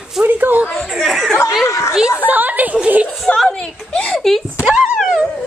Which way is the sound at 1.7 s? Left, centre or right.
Left.